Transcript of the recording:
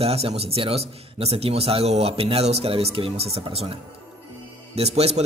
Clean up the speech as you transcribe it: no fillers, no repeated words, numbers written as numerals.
Seamos sinceros, nos sentimos algo apenados cada vez que vemos a esa persona. Después.